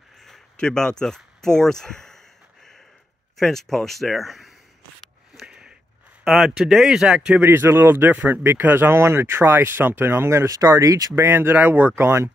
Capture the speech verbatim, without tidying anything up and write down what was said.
to about the fourth fence post there. Uh, today's activity is a little different because I want to try something. I'm going to start each band that I work on.